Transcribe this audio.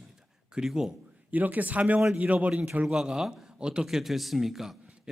그리고 이렇게 사명을 잃어버린 결과가 어떻게 됐습니까?